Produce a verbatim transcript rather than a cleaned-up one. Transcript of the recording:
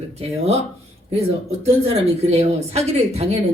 그렇게요. 그래서 어떤 사람이 그래요. 사기를 당했는데.